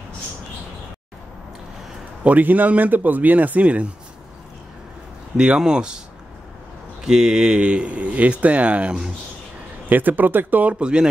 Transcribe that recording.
Originalmente pues viene así, miren. Digamos que este protector pues viene